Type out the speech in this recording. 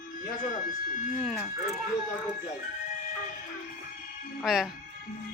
নিয়ে আসো না বিস্কুট। না। দিয়ে তারপর যাই।